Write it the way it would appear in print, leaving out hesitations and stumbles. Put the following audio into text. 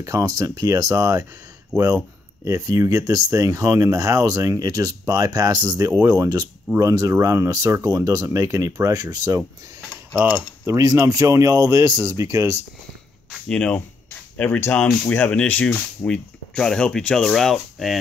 Constant PSI. Well, if you get this thing hung in the housing, it just bypasses the oil and just runs it around in a circle and doesn't make any pressure. So the reason I'm showing you all this is because, you know, every time we have an issue, we try to help each other out.